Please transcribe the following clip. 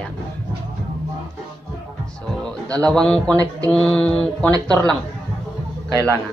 Ayan. So, dalawang connector lang kailangan.